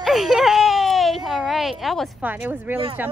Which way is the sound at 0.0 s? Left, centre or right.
Centre.